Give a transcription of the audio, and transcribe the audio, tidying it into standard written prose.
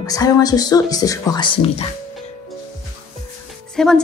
사용하실 수 있으실 것 같습니다. 세 번째.